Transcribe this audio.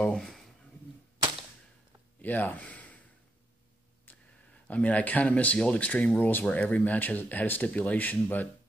Yeah. I mean, I kind of miss the old Extreme Rules where every match had a stipulation, but